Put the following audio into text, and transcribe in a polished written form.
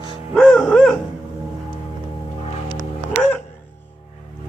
(no speech)